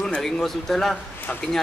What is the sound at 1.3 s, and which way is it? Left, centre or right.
Speech, centre.